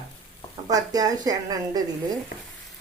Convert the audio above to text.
അപ്പോൾ അത്യാവശ്യം എണ്ണ ഉണ്ട് ഇതിൽ.